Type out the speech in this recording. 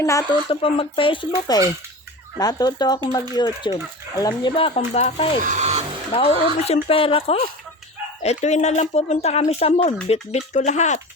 Natuto pa mag-Facebook eh. Natuto ako mag-YouTube. Alam niyo ba kung bakit? Mauubos yung pera ko. Eh, tuwing na lang pupunta kami sa mall, bit-bit ko lahat.